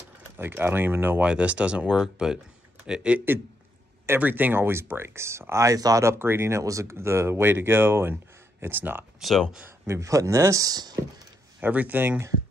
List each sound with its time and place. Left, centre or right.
0.4 s speech: right
1.2 s speech: centre
4.2 s speech: right
6.0 s speech: right
9.2 s speech: centre
9.8 s speech: right
11.6 s speech: centre